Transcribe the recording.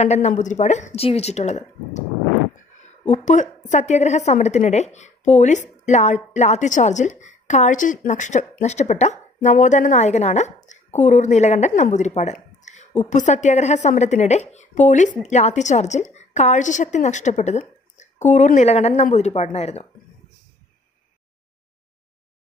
നീലകണ്ഠൻ നമ്പൂതിരിപ്പാട് ജീവിച്ചിട്ടുള്ളത്. ഉപ്പ് സത്യാഗ്രഹ സമരത്തിനിടെ പോലീസ് ലാത്തിചാർജിൽ കാഴ്ച നഷ്ടപ്പെട്ട നവോത്ഥാന നായകനാണ് കുറൂർ നീലകണ്ഠൻ നമ്പൂതിരിപ്പാട്. ഉപ്പു സത്യാഗ്രഹ സമരത്തിനിടെ പോലീസ് ലാത്തിചാർജിൽ കാഴ്ചശക്തി നഷ്ടപ്പെട്ടത് കുറൂർ നീലകണ്ഠൻ നമ്പൂതിരിപ്പാടിനായിരുന്നു.